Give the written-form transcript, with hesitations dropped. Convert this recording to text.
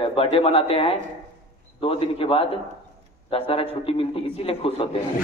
Birthday मनाते हैं, 2 दिन के बाद दशहरा छुट्टी मिलती, इसीलिए खुश होते हैं।